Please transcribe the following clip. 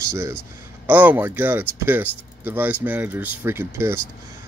Says. Oh my god, it's pissed. Device manager's freaking pissed.